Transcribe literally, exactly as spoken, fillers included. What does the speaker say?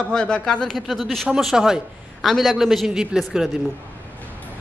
হয় বা কাজের ক্ষেত্রে যদি সমস্যা হয়, আমি লাগলে মেশিন রিপ্লেস করে দিব।